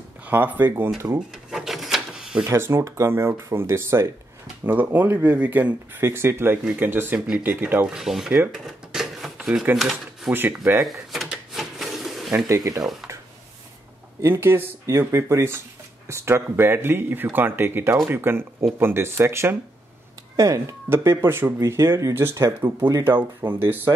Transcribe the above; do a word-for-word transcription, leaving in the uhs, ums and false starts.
Halfway gone through, but has not come out from this side. Now the only way we can fix it, like we can just simply take it out from here. So you can just push it back and take it out. In case your paper is stuck badly, if you can't take it out, you can open this section and the paper should be here. You just have to pull it out from this side.